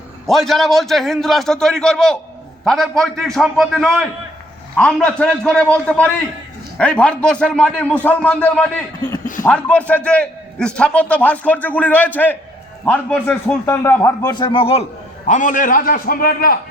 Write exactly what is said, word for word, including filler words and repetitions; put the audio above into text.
ওই যারা বলছে হিন্দু রাষ্ট্র তৈরি করব, তাদের পৈতৃক সম্পত্তি নয়। আমরা চ্যালেঞ্জ করে বলতে পারি, এই ভারতবর্ষের মাটি মুসলমানদের মাটি। ভারতবর্ষের যে স্থাপত্য ভাস্কর্যগুলি রয়েছে, ভারতবর্ষের সুলতানরা, ভারতবর্ষের মোগল আমলে রাজা সম্রাটরা।